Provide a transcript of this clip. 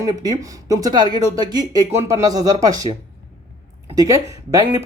Nifty तुमचं target होतं की 49,500. ठीक आहे. Bank Nifty.